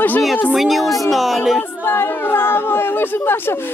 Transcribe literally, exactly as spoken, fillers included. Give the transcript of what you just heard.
Нет, мы не узнали. Знаем, браво, вы же наша.